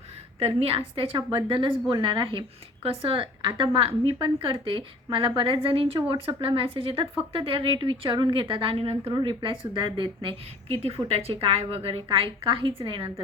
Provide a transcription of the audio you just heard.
तर मी आज त्याच्याबद्दलच बोलणार आहे. कसं आता मी पण करते, मला बऱ्याच जणींचे व्हॉट्सअपला मेसेज येतात, फक्त ते रेट विचारून घेतात आणि नंतरून रिप्लायसुद्धा देत नाही, किती फुटाचे काय वगैरे काय काहीच नाही नंतर.